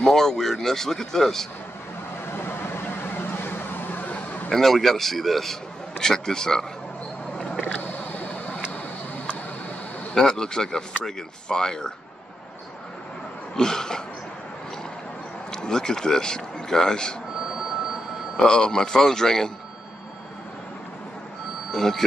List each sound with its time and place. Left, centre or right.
0.0 s a man's voice: centre
2.3 s vehicle: left
4.1 s a sound: left
4.5 s a man's voice: centre
7.8 s a sound: left
10.1 s a man's voice: centre
13.6 s a man's voice: centre
15.5 s speech: centre
18.4 s a man's voice: centre
21.7 s a man's voice: centre